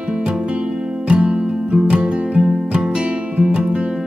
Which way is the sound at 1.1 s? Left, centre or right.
Right.